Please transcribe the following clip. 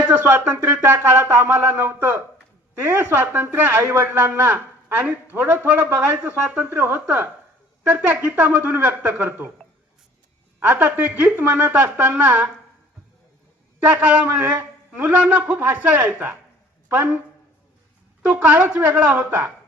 स्वातंत्र्य त्या काळात आम्हाला नव्हतं. ते स्वातंत्र्य आई वडिलांना आणि थोडं थोडं बघायचं स्वातंत्र्य होतं, तर त्या गीतामधून व्यक्त करतो. आता ते गीत म्हणत असताना त्या काळामध्ये मुलांना खूप हास्य यायचा, पण तो काळच वेगळा होता.